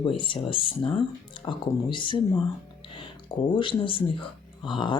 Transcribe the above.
Подобається весна, а комусь зима. Кожна з них гарна.